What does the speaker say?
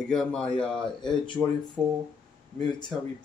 I got my Air Jordan 4 military.